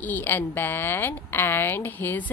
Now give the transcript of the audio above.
E N Ben, and his.